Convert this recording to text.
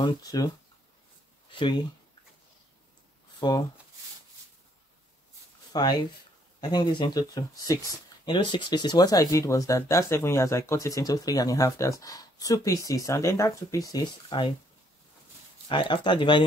1, 2, 3, 4, 5. I think this into 2, 6. In those 6 pieces, what I did was that 7 yards, I cut it into 3.5. That's 2 pieces, and then that 2 pieces, I after dividing.